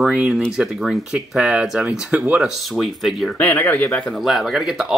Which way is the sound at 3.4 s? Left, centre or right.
Centre.